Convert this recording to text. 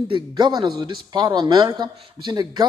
The governors of this part of America, between the